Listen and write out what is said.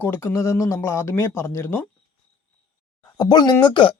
കൊടുക്കുന്നതെന്ന് നമ്മൾ ആദ്യമേ പറഞ്ഞിരുന്നു. അപ്പോൾ നിങ്ങൾക്ക്